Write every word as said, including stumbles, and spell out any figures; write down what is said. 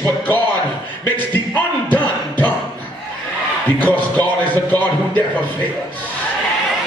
But God makes the undone done, because God is a God who never fails.